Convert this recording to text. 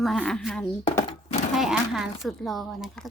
มาอาหาร ให้อาหารสุดหล่อนะคะ